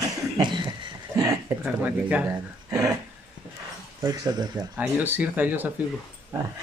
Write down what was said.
Πραγματικά. Δόξα τω Θεώ. Αλλιώς ήρθα, αλλιώς θα φύγω.